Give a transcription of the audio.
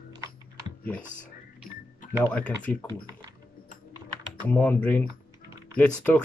Yes. Now I can feel cool. Come on, brain. Let's talk.